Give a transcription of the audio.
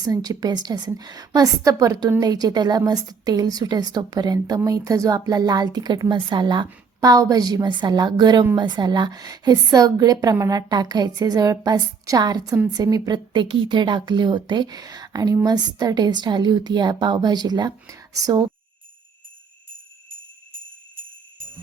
लसूणची paste असेल, मस्त परतून द्यायची त्याला, मस्त तेल सुटेस तोपर्यंत. मग इथं जो आपला लाल तिखट मसाला, पावभाजी मसाला, गरम मसाला हे सगळे प्रमाणात टाकायचे. जवळपास 4 चमचे मी प्रत्येकी इथे टाकले होते आणि मस्त टेस्ट आली होती या पावभाजीला. सो.